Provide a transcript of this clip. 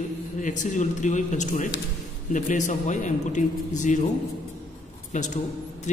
X is equal to 3y plus 2, right? In the place of y I am putting 0 plus 2. 3.